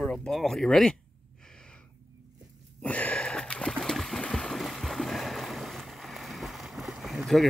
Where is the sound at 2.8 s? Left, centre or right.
Centre.